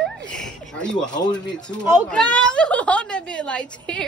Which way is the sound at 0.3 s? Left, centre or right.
Centre.